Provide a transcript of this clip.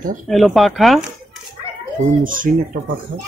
এলো পাখা, খুবই মসৃণ একটা পাখা।